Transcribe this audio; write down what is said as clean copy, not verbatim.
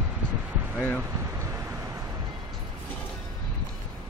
Ayun oh.